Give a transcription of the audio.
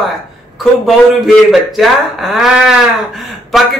खूब बौर भी बच्चा। हाँ, पक।